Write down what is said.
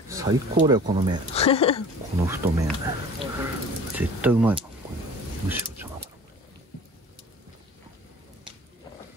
最高だよ、この麺。この太麺。絶対うまいもん、これ。むしろ邪魔だな、これ。